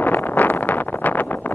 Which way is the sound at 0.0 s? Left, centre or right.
Left.